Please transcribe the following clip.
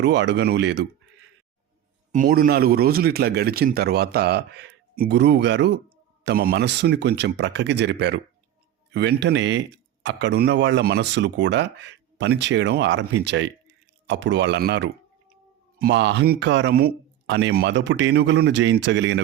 అడగనూ లేదు. 3-4 రోజులు ఇట్లా గడిచిన తర్వాత గురువుగారు తమ మనస్సుని కొంచెం ప్రక్కకి జరిపారు. వెంటనే అక్కడున్న వాళ్ళ మనస్సులు కూడా పనిచేయడం ఆరంభించాయి. అప్పుడు వాళ్ళన్నారు, మా అహంకారము అనే మదపుటేనుగలను జయించగలిగిన.